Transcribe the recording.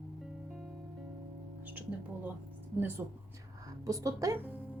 Щоб не було внизу пустоти.